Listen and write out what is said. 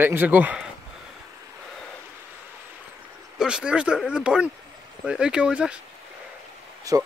Seconds ago. There's stairs down to the burn. Like, how cool is this? So